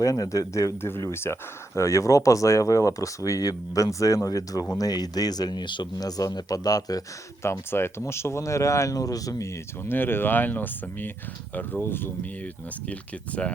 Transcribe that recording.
Дивлюся. Європа заявила про свої бензинові двигуни і дизельні, щоб не занепадати там це. Тому що вони реально розуміють, вони реально самі розуміють, наскільки це.